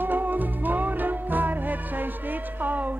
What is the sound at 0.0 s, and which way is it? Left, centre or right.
Music, right.